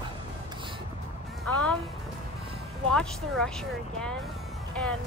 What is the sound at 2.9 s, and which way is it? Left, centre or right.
Speech, centre.